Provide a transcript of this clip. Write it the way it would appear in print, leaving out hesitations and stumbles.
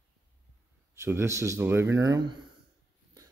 So this is the living room.